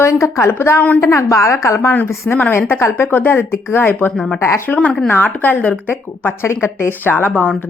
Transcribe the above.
ఇంకా కలుపుదా ఉంటే నాకు బాగా కలపాలనిపిస్తుంది. మనం ఎంత కలిపే కొద్దీ అది తిక్కుగా అయిపోతుంది అనమాట. యాక్చువల్గా మనకి నాటుకాయలు దొరికితే పచ్చడి ఇంకా టేస్ట్ చాలా బాగుంటుంది.